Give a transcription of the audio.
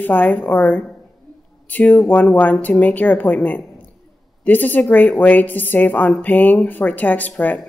5 or 211 to make your appointment. This is a great way to save on paying for tax prep.